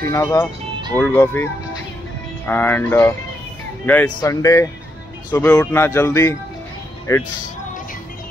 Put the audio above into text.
पीना था cold coffee. And guys, Sunday सुबह उठना जल्दी, इट्स.